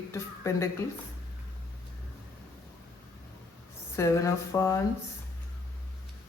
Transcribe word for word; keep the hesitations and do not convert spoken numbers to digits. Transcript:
Eight of Pentacles, Seven of Wands.